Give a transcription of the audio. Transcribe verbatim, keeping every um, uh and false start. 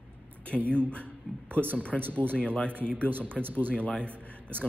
Can you put some principles in your life? Can you build some principles in your life that's gonna